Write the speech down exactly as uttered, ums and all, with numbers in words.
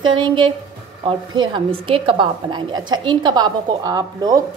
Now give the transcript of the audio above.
करेंगे और फिर हम इसके कबाब बनाएंगे। अच्छा, इन कबाबों को आप लोग।